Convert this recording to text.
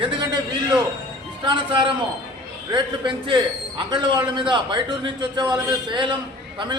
ఎందుకంటే వీళ్ళు ఇష్టానుసారము రేట్లు పెంచి అంగళ్ళ వాళ్ళ మీద, బయటూరు నుంచి వచ్చే వాళ్ళ మీద, సేలం, తమిళ.